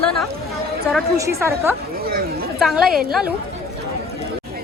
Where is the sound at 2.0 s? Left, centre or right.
Right.